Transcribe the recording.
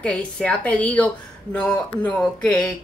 Que se ha pedido no que.